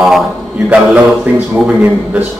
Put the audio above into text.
You got a lot of things moving in the